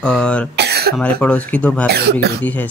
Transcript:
और हमारे पड़ोस की दो भाभी भी गई थी शायद।